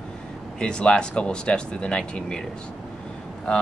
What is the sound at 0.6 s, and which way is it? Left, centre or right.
Speech, centre.